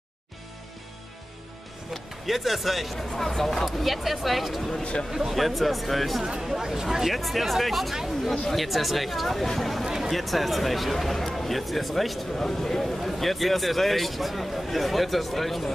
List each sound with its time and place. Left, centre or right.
2.2 s a man's voice: centre
3.6 s a man's voice: centre
6.4 s speech: centre
7.2 s a man's voice: centre
7.9 s speech: centre
8.5 s a man's voice: centre
9.8 s a sound: centre
10.1 s a man's voice: centre
12.4 s speech: centre
12.8 s a man's voice: centre